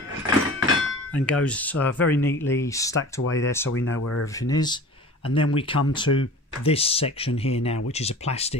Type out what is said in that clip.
And goes very neatly stacked away there so we know where everything is. And then we come to this section here now, which is a plastic.